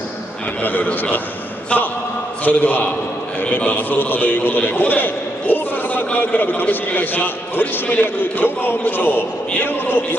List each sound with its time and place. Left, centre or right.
0.6 s a man's voice: left
2.4 s a man's voice: left